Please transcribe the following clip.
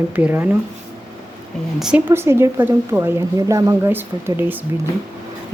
Pera, no? Ayan. Same procedure pa din po. Ayan. Yun lamang guys for today's video.